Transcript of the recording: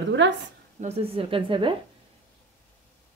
Verduras, no sé si se alcanza a ver.